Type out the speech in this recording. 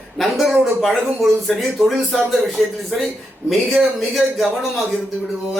நண்பர்களோடு பழகும் பொழுதும் சரி, தொழில் சார்ந்த விஷயத்திலும் சரி, மிக மிக கவனமாக இருந்து விடுவோம்.